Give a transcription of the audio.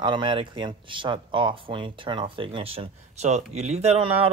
Automatically and shut off when you turn off the ignition. So you leave that on auto.